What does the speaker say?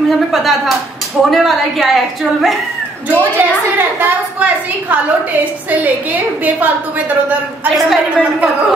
हमें पता था होने वाला क्या है एक्चुअल में। जो जैसे रहता है उसको ऐसे ही खा लो, टेस्ट से लेके, बेफालतू में इधर उधर एक्सपेरिमेंट मत करो।